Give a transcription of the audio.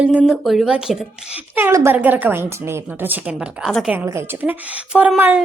നിന്ന് ഒഴിവാക്കിയത്. പിന്നെ ഞങ്ങൾ ബർഗറൊക്കെ വാങ്ങിയിട്ടുണ്ടായിരുന്നു കേട്ടോ, ചിക്കൻ ബർഗർ. അതൊക്കെ ഞങ്ങൾ കഴിച്ചു. പിന്നെ ഫോറം മാളിന്റെ